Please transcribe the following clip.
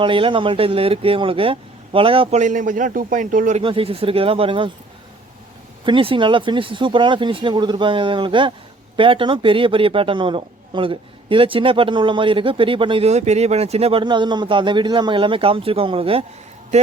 வளையல நம்மள்ட்ட இதில் இருக்குது உங்களுக்கு. வளகாப்பு வளையலையும் பார்த்தீங்கன்னா 2.12 வரைக்கும் சைஸஸ் இருக்குது. இதெல்லாம் பாருங்கள், ஃபினிஷிங் நல்லா ஃபினிஷிங் சூப்பரான ஃபினிஷிங் கொடுத்துருப்பாங்க. இது உங்களுக்கு பேட்டர்னும் பெரிய பெரிய பேட்டர்ன் வரும் உங்களுக்கு. இதில் சின்ன பேட்டர்ன் உள்ள மாதிரி இருக்குது, பெரிய பேட்டர்ன். இது வந்து பெரிய பேட்டர்ன், சின்ன பேட்டர்ன். அதுவும் நம்ம அந்த வீடியோவில் நம்ம எல்லாமே காமிச்சிருக்கோம் உங்களுக்கு.